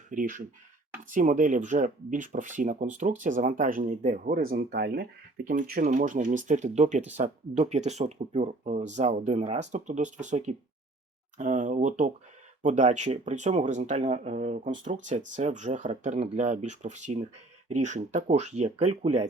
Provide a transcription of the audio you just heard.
Рішень. В цій моделі вже більш професійна конструкція, завантаження йде горизонтальне, таким чином можна вмістити до 500 купюр за один раз, тобто досить високий лоток подачі. При цьому горизонтальна конструкція — це вже характерно для більш професійних рішень. Також є калькуляція.